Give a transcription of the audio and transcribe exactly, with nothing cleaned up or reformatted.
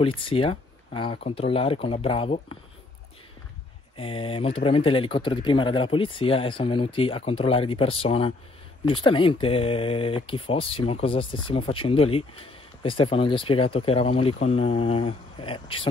Polizia a controllare con la Bravo. Eh, molto probabilmente l'elicottero di prima era della polizia e sono venuti a controllare di persona, giustamente, chi fossimo, cosa stessimo facendo lì. E Stefano gli ha spiegato che eravamo lì con... Eh, ci sono